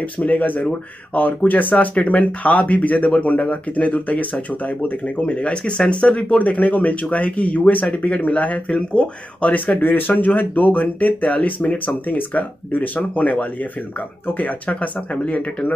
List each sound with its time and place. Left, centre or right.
0.2 s speech: left
9.5 s speech: left